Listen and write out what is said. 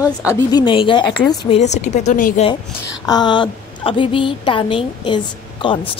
अभी भी नहीं गए, एटलीस्ट मेरे सिटी पे तो नहीं गए। अभी भी tanning is constant.